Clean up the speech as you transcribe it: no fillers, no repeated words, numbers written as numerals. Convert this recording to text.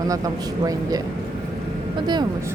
Вона там швендяє. Подивимось.